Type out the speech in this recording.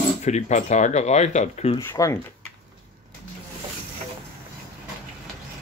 Für die paar Tage reicht das. Kühlschrank.